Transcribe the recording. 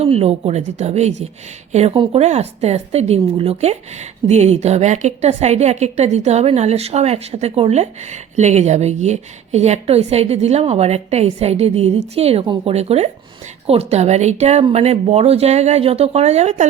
লো করে দিতে হবে। এই যে এরকম করে আস্তে আস্তে ডিমগুলোকে দিয়ে দিতে হবে। এক একটা সাইডে এক একটা দিতে হবে, নাহলে সব একসাথে করলে লেগে যাবে গিয়ে। এই যে একটা ওই সাইডে দিলাম, আবার একটা এই সাইডে দিয়ে দিচ্ছি। এরকম করে করে করতে হবে। আর এইটা মানে বড় জায়গায় যত করা যাবে তাহলে।